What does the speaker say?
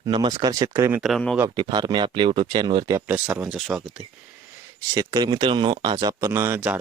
नमस्कार शेतकरी मित्रांनो, गावठी फार्म या आपल्या यूट्यूब चॅनलवरती आपल्या सर्वांचं स्वागत आहे. शेतकरी मित्रांनो, आज आपण झाड.